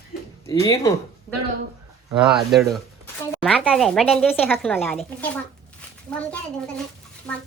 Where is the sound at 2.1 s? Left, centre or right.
Centre.